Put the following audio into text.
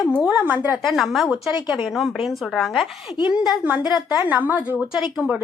மூல மந்திரத்தை நம்ம உச்சரிக்க வேணும் அப்படின்னு சொல்கிறாங்க. இந்த மந்திரத்தை நம்ம உச்சரிக்கும் பொழுது.